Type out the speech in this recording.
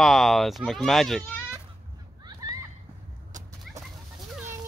Wow, it's like magic.